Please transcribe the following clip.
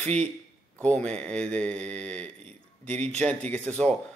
Come dirigenti che si sono